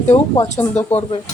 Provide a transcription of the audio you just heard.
খেতেও পছন্দ করবে।